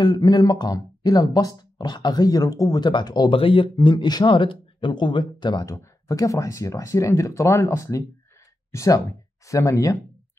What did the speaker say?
من المقام إلى البسط راح أغير القوة تبعته أو بغير من إشارة القوة تبعته. فكيف راح يصير؟ راح يصير عندي الاقتران الأصلي يساوي 8.